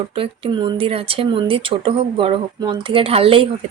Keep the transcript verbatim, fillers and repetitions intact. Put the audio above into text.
ছোট্ট একটি মন্দির আছে। মন্দির ছোট হোক বড় হোক, মন থেকে ঢাললেই হবে।